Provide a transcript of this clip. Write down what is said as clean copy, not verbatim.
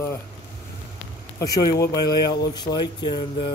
I'll show you what my layout looks like, and